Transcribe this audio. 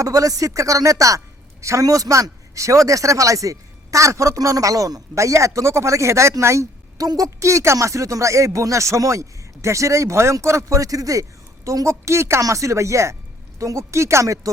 বলে চিৎকার করা নেতা শামীম ওসমান, সেও দেশ ছেড়ে ফেলাইছে, তারপরে তোমরা ভালো হনো। ভাইয়া, তোমার কপালে কি হেদায়েত নাই? তোমাকে কি কাম আসছিল তোমরা এই বন্যার সময় দেশের এই ভয়ঙ্কর পরিস্থিতিতে তোমাকে কি কাম আসছিল ভাইয়া? তোমাকে কি কামে?